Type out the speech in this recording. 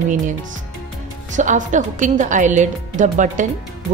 Convenience. So after hooking the eyelid, the button